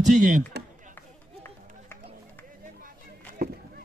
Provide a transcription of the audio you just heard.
अच्छी गेंद।